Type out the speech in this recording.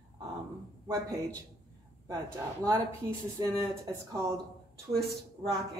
webpage. But a lot of pieces in it. It's called Twist, Rock,